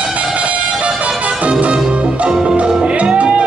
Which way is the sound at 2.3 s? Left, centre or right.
Right.